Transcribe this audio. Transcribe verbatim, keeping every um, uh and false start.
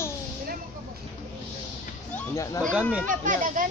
Unya na. Dagan mi. Dagan.